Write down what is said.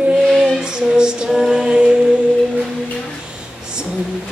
Christmas time.